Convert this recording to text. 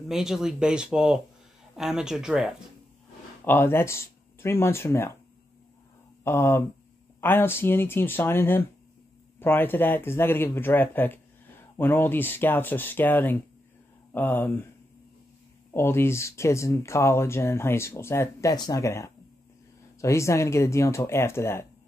Major League Baseball amateur draft. That's 3 months from now. I don't see any team signing him prior to that because they're not going to give him a draft pick when all these scouts are scouting all these kids in college and in high schools. That's not going to happen. So he's not going to get a deal until after that.